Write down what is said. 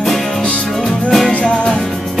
Your shoulders. I